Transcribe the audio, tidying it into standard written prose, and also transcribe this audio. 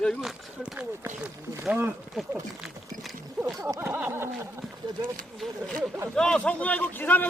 야, 성구야, 이거 기사에.